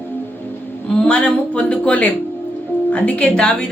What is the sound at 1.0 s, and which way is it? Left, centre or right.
Speech, centre.